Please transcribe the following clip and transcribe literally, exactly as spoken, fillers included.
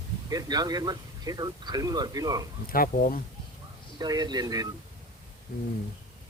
เฮ็ดหยังเฮ็ดมันเฮ็ดมันถึงรถพี่น้อง ครับผม จะเฮ็ดเล่น อืม